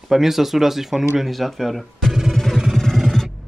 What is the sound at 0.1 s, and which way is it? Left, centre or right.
Speech, centre.